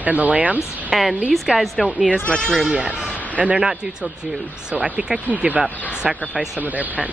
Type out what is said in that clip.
and the lambs. And these guys don't need as much room yet, and they're not due till June. So I think I can give up, sacrifice some of their pen.